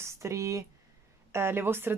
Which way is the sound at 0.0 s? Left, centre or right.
Right.